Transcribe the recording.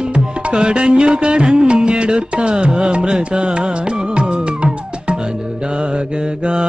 കടഞ്ഞു കടഞ്ഞെടുത്ത അമൃതാണോ അനുരാഗ.